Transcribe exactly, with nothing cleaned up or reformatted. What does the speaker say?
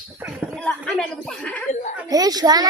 আমি আগে বসি। এই শোনা।